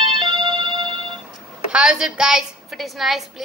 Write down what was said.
How is it guys? If it is nice, please.